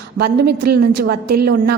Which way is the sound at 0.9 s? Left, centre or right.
Right.